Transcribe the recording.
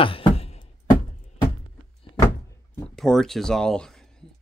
Porch is all